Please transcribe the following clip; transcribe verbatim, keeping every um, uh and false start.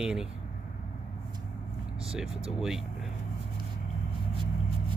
Any. See if it's a wheat.